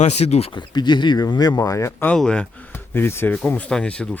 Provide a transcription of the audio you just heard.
На сідушках підігрівів немає, але дивіться, в якому стані сідушки.